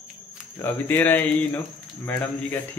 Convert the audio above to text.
तो अभी दे रहे हैं इनो मैडम जी का।